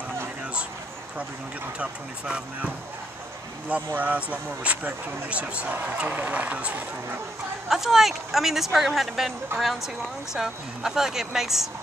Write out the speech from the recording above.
You guys probably going to get in the top 25 now. A lot more eyes, a lot more respect on UCF softball. Talk about what it does for the program. I feel like, I mean, this program hadn't been around too long, so I feel like it makes